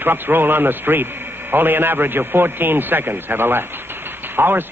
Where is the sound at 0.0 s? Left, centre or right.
Right.